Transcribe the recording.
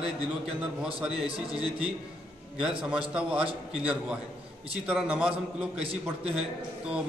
दिलों के अंदर बहुत सारी ऐसी चीज़ें थी, गैर समझ था, वो आज क्लियर हुआ है। इसी तरह नमाज हम लोग कैसी पढ़ते हैं तो।